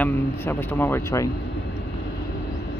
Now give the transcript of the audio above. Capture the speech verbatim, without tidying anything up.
Um, South Western Railway train.